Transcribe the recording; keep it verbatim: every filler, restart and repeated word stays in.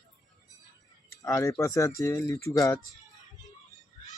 আর এপাশে আছে লিচু গাছ।